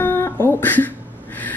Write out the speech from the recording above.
Oh.